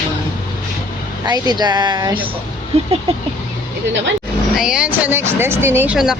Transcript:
Hi, Tijas. Ito naman. Ayan, sa next destination na.